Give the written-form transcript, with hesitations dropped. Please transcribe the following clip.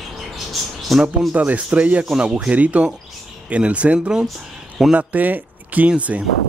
Una punta de estrella con agujerito en el centro, una T15.